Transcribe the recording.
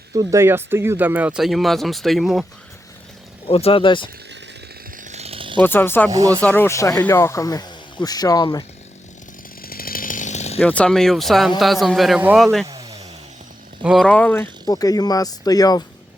Тут, де я стою, де ми оце ЮМЗом стоїмо. Оце десь. Оце все було заросше гіляками, кущами. І оце ми його все МТЗом виривали, горали, поки ЮМЗ стояв.